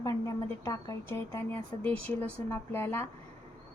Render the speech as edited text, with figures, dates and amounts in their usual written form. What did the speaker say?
भांड्यामध्ये टाकायचे आहेत आणि असं देशी लसूण आपल्याला.